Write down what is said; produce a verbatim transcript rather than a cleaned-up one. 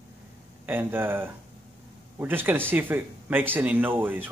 And uh, we're just gonna see if it makes any noise.